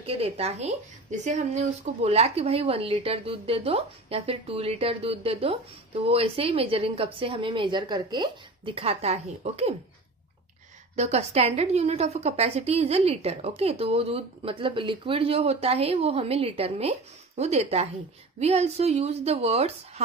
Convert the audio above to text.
के देता है। जैसे हमने उसको बोला कि भाई 1 लीटर दूध दे दो या फिर 2 लीटर दूध दे दो, तो वो ऐसे ही मेजरिंग कप से हमें मेजर करके दिखाता है। Okay, the standard unit of a capacity is a litre. Okay, तो वो दूध मतलब लिक्विड जो होता है वो हमें लीटर में वो देता है। We also use the words.